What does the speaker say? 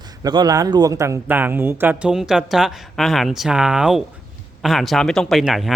แล้วก็ร้านรวงต่างๆ หมูกระทงกระทะอาหารเช้า อาหารเช้าไม่ต้องไปไหนฮะ